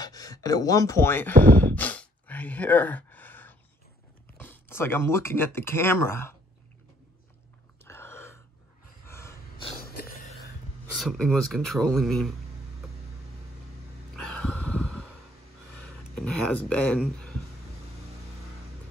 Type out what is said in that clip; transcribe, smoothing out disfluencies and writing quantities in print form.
And at one point, right here, it's like I'm looking at the camera. Something was controlling me. And has been.